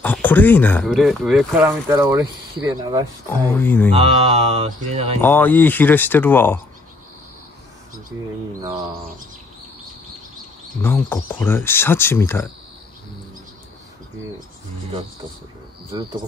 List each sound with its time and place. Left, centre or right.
0.0 s speech: centre
3.4 s speech: centre
3.9 s speech: centre
5.2 s speech: centre
10.8 s speech: centre